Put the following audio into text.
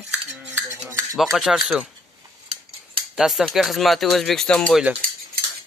Boqa Chorsu. Dastavka xizmati O'zbekiston bo'ylab.